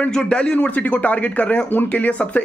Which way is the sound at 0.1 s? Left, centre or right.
Centre.